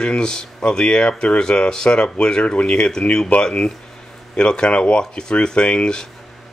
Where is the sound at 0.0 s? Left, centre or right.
Centre.